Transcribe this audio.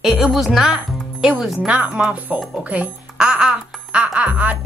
It was not my fault, okay? I